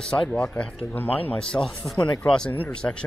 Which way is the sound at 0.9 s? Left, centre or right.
Left.